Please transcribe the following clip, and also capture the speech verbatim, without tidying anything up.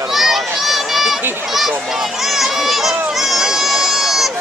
Gotta watch. I told Mom I'm gonna try to watch.